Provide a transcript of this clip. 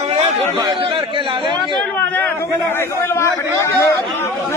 دھر کے لا دین گے۔